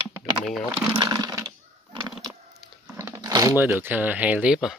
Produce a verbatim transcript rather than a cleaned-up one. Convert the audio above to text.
Được mấy ốc. Mới được hai clip à.